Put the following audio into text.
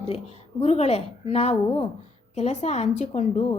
ಗುರುಗಳೇ, ನಾವು ಕೆಲಸ ಹಂಚಿಕೊಂಡು.